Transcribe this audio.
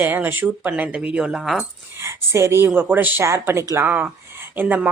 அங்கே ஷூட் பண்ண இந்த வீடியோலாம். சரி, உங்கள் கூட ஷேர் பண்ணிக்கலாம். இந்த.